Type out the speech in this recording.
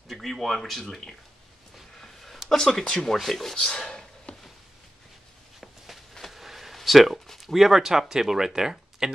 Degree 1, which is linear. Let's look at two more tables. So we have our top table right there, and